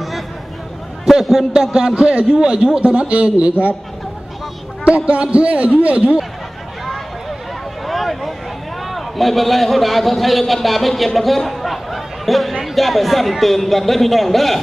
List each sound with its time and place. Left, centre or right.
1.0 s a man's voice: centre; by 3.5 s right
4.8 s a man's voice: right
7.8 s a sound: centre
8.9 s a man's voice: centre